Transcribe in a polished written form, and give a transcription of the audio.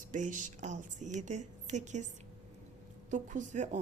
5, 6, 7, 8, 9 ve 10.